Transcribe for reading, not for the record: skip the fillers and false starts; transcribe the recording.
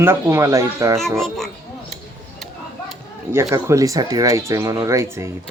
नको मला इथं असं एका खोलीसाठी राहायचंय म्हणून राहायचंय इथं.